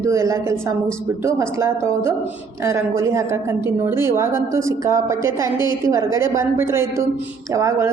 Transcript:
ಎಲ್ಲ ಕೆಲಸ ಮುಗಿಸ್ಬಿಟ್ಟು ಹೊಸ್ಲ ತೊಳೆದು ರಂಗೋಲಿ ಹಾಕಕ್ಕಂತೀನಿ ನೋಡ್ರಿ. ಇವಾಗಂತೂ ಸಿಕ್ಕಾಪಟ್ಟೆ ಥಂಡಿ ಐತಿ, ಹೊರಗಡೆ ಬಂದುಬಿಟ್ರೆ ಆಯಿತು, ಯಾವಾಗ ಒಳಗೆ.